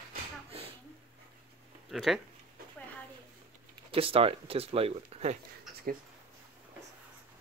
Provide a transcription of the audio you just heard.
It's not working. Okay. Wait, how do you? Just start. Just play with it. Hey, excuse.